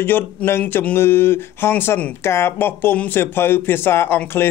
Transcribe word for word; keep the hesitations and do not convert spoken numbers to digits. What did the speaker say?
យុទ្ធនឹងជំងឺហង្សិន ការបោះពុម្ពសៀវភៅភាសាអង់គ្លេស។